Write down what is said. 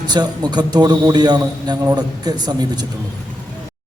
മുഖത്തോടു കൂടിയാണ് ഞങ്ങളോടൊക്കെ സമീപിച്ചിട്ടുള്ളത്.